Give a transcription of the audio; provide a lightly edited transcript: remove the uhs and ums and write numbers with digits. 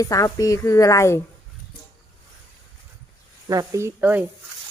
20 ปีคืออะไร นาตีเอ้ย